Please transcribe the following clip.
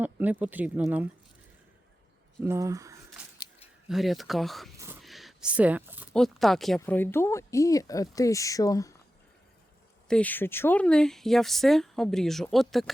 Не потрібно нам на грядках. Все, от так я пройду, і те, що чорне, я все обріжу. От таке.